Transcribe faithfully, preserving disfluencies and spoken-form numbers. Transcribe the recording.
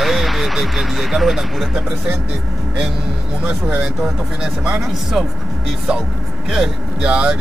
De, de, de que el D J Carlos Betancourt esté presente en uno de sus eventos estos fines de semana. Y Soap. Y Soap, que ya.